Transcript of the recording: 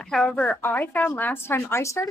However, I found last time I started